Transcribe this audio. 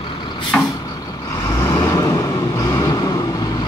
(no speech)